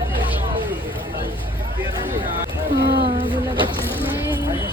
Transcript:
गुलाबाची.